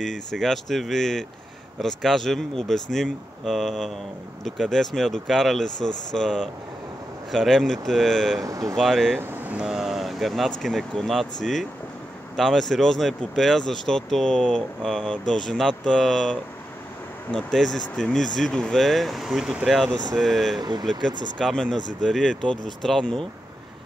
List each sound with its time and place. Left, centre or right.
0.0 s speech: centre
8.5 s speech: right
8.7 s speech: centre
9.2 s speech: right
9.7 s speech: centre
12.4 s speech: centre
19.9 s speech: right
20.2 s speech: centre
20.9 s speech: right
21.4 s speech: centre